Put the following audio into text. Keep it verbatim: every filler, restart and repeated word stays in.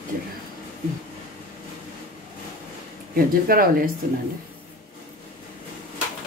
ఇక జీలకర్ర ఆవాలు వేస్తున్నాండి.